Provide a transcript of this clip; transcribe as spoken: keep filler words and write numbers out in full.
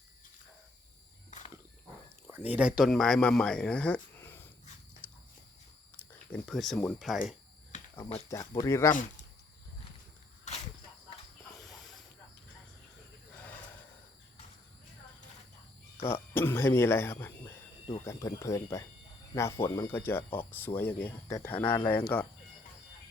วันนี้ได้ต้นไม้มาใหม่นะฮะ เป็นพืชสมุนไพร เอามาจากบุรีรัมย์ ก็ ไม่มีอะไรครับ ดูกันเพลินๆไป หน้าฝนมันก็จะออกสวยอย่างนี้ แต่ถ้าหน้าแล้งก็